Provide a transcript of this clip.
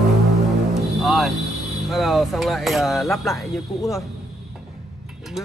Rồi, bắt đầu xong lại lắp lại như cũ thôi. Bước.